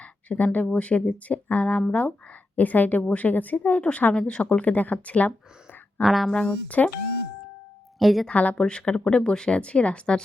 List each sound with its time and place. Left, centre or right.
0.0 s speech: left
6.0 s speech: centre
6.5 s speech: left
7.9 s speech: centre
8.3 s speech: left